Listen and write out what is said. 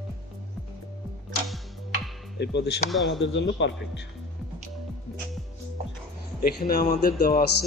এই পজিশনটা আমাদের জন্য পারফেক্ট। এখানে আমাদের দেওয়া আছে।